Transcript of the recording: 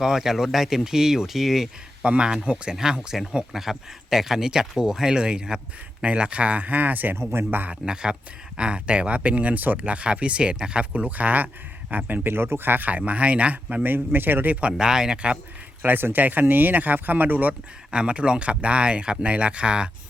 ก็จะลดได้เต็มที่อยู่ที่ประมาณ 6 5 0 0 0 6 6 0 0นะครับ แต่คันนี้จัดโปรให้เลยนะครับ ในราคา 560,000 บาทนะครับ แต่ว่าเป็นเงินสดราคาพิเศษนะครับ คุณลูกค้า เป็นรถลูกค้าขายมาให้นะ มันไม่ใช่รถที่ผ่อนได้นะครับ ใครสนใจคันนี้นะครับ เข้ามาดูรถมาทดลองขับได้ครับในราคา